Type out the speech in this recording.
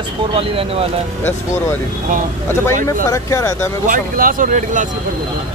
S4 वाली रहने वाला है। S4 वाली। हाँ। अच्छा भाई, इनमें फर्क क्या रहता है? मेरे को व्हाइट ग्लास और रेड ग्लास में फर्क होता है।